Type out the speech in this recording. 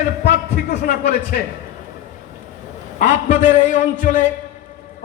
প্রার্থী ঘোষণা করেছে। আপনাদের এই অঞ্চলে।